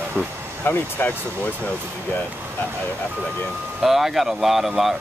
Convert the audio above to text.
How many texts or voicemails did you get after that game? I got a lot.